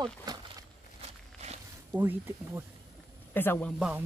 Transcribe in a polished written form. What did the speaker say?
Uy, esa guambao.